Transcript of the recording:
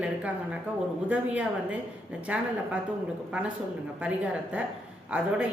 இருக்காங்கனாக்கா ஒரு உதவியாக வந்து இந்த சேனலை பார்த்து உங்களுக்கு பண்ண சொல்லுங்கள் பரிகாரத்தை. அதோட.